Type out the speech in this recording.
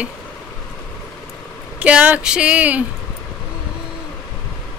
क्या अक्षी?